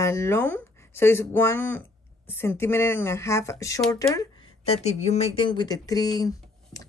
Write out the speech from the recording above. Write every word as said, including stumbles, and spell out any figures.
Long, so it's one centimeter and a half shorter that if you make them with the three.